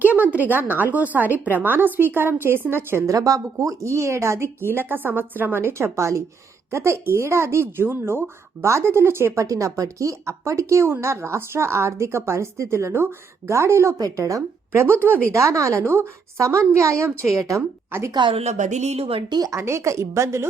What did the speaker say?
ముఖ్యమంత్రిగా నాలుగోసారి ప్రమాణ స్వీకారం చేసిన చంద్రబాబుకు ఈ ఏడాది కీలక సంవత్సరమనే చెప్పాలి. గత ఏడాది జూన్లో బాధ్యతలు చేపట్టినప్పటికీ అప్పటికే ఉన్న రాష్ట్ర ఆర్థిక పరిస్థితులను గాడిలో పెట్టడం, ప్రభుత్వ విధానాలను సమన్వయం చేయటం, అధికారుల బదిలీలు వంటి అనేక ఇబ్బందులు.